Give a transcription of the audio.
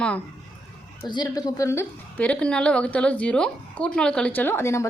இப்போ 0 ப்ளஸ் 32 பெருக்குனாலும் வகுத்தாலும் 0, கூட்டினாலும் கழிச்சாலும் அதே நம்பர்.